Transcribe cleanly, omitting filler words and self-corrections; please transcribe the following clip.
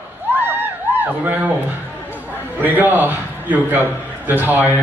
ขอบคุณมากครับผม วันนี้ก็อยู่กับ The Toy.